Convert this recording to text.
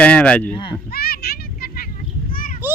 હે રાજવી.